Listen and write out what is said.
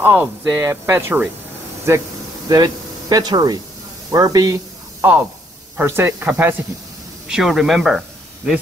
Off the battery. The battery will be off percent capacity. Should remember this.